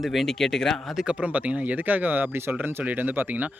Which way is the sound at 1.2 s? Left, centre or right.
Right.